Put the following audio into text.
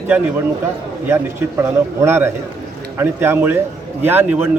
त्या निवडणुका या निश्चितपणानं होणार आहेत आणि त्यामुळे या निवडणुका.